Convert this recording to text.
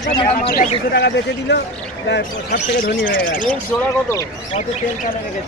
200 টাকা বেচে দিল, সব থেকে ধনী হয়ে গেছে। জোড়া কত? কত তেল চালে রেখেছে।